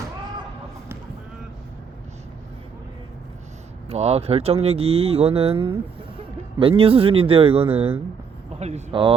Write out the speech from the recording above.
아, 결정력이 이거는 맨유 수준인데요, 이거는.